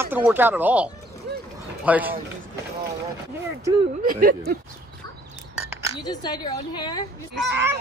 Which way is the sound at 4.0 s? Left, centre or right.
Right.